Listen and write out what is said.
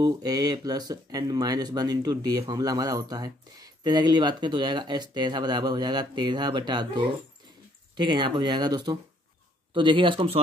2a plus n minus 1 into d, formula हमारा होता है। 13 के लिए बात करें तो हो जाएगा S 13 बराबर हो जाएगा 13/2, ठीक है, यहाँ पर हो जाएगा दोस्तों। तो देखिएगा इसको हम।